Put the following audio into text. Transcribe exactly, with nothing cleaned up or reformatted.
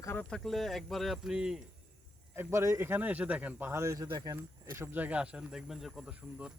খারাপ থাকলে একবারে আপনি একবারে এখানে এসে দেখেন, পাহাড়ে এসে দেখেন, এসব জায়গায় আসেন, দেখবেন যে কত সুন্দর।